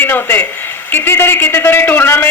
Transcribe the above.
नव्हते. कितीतरी कितीतरी टुर्नामेंट.